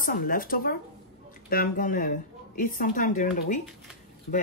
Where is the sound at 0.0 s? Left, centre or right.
Left.